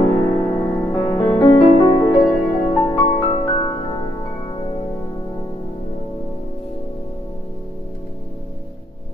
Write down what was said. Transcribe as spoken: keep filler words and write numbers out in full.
(no speech)